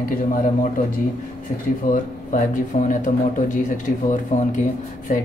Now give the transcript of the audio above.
कि जो हमारा Moto G64 5G phone है, तो Moto G64 phone की।